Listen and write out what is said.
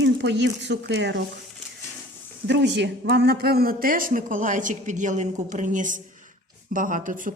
Він поїв цукерок. Друзі, вам, напевно, теж Миколайчик під ялинку приніс багато цукерок.